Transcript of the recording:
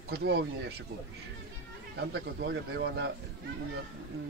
Kotłownię jeszcze kupić. Tamta kotłownia była na